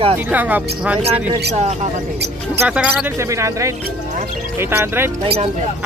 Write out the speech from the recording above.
Sila nga, 900 sa kakatil. Sa kakatil, 700? 800? 900.